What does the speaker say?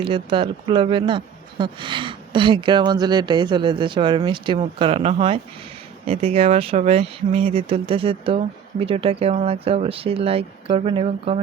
দিলে তো আর কুলাবে না। তাই গ্রাম অঞ্চলে এটাই চলে যে সবার মিষ্টি মুখ করানো হয়। এদিকে আবার সবাই মেহেদি তুলতেছে। তো ভিডিওটা কেমন লাগছে অবশ্যই লাইক করবেন এবং কমেন্ট।